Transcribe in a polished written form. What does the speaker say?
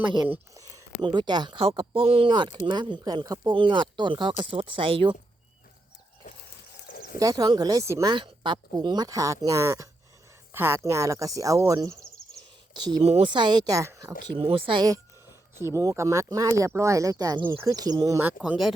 มาเห็น มึงดูจ้ะเขากระโป้งยอดขึ้นมาเพื่อนๆเขาโป้งยอดต้นเขาก็สดใสอยู่ ยายทองก็เลยสิมาปรับปรุงมาถากหญ้า ถากหญ้าแล้วก็สิเอาขี้หมูใส่จ้ะเอาขี้หมูใส่ ขี้หมูก็มักมาเรียบร้อยแล้วจ้ะนี่คือขี้หมูมักของยาย